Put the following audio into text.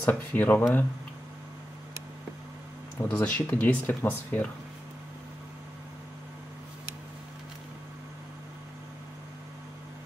Сапфировое. Водозащита 10 атмосфер.